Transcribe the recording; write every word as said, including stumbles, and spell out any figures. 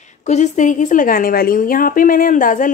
कुछ इस तरीके से लगाने वाली हूँ। यहाँ पे मैंने अंदाज़ा।